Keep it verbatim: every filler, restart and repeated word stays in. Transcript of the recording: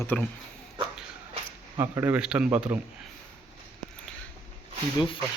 Bathroom, ಆ ಕಡೆ western bathroom. ಇದು ಫಸ್ಟ್.